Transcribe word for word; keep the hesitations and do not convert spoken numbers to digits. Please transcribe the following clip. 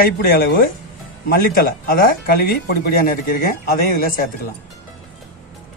கைப்பிடி அளவு மல்லித்தழை, அதை கழுவி பொடி பொடியாக நறுக்கியிருக்கேன், அதையும் இதில் சேர்த்துக்கலாம்.